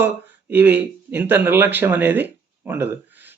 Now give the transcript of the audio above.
ఇవి ఇంత నిర్లక్ష్యం అనేది ఉండదు.